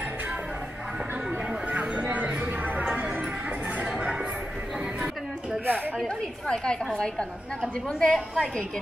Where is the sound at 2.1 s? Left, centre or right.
Right.